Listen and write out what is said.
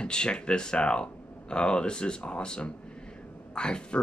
Check this out. Oh, this is awesome. I